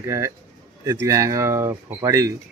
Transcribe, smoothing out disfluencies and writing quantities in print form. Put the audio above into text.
ଏତିକି ଫୋପାଡ଼ିବି।